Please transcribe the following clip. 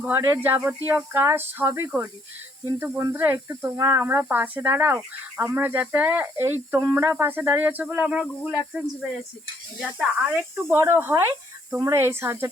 ঘরের যাবতীয় কাজ সবই করি। কিন্তু বন্ধুরা, একটু তোমরা আমরা পাশে দাঁড়াও, আমরা যাতে এই তোমরা পাশে দাঁড়িয়েছো বলে আমরা গুগল অ্যাডসেন্স পেয়েছি, যাতে আর একটু বড় হয়, তোমরা এই সাহায্য।